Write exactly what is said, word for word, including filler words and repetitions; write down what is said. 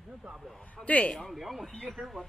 那抓不了。对。凉凉我一人我。